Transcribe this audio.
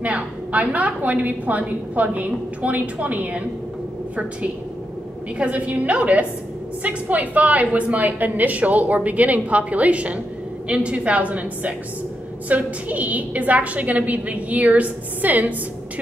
Now, I'm not going to be plugging 2020 in for T, because if you notice, 6.5 was my initial or beginning population in 2006. So T is actually going to be the years since